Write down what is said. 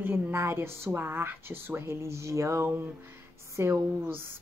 Culinária, sua arte, sua religião, seus